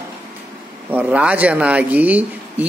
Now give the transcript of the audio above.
ರಾಜನಾಗಿ.